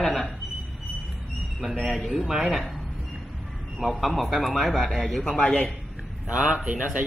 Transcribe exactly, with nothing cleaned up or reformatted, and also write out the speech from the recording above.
Lên nè, mình đè giữ máy nè, một bấm một cái mở máy và đè giữ khoảng ba giây. Đó thì nó sẽ.